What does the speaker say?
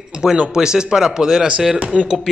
Bueno, pues es para poder hacer un copia.